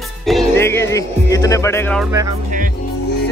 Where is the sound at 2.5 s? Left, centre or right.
Right.